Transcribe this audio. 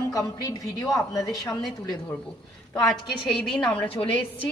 Complete video আপনাদের সামনে তুলে ধরবো। তো আজকে সেই দিন আমরা চলে এসেছি।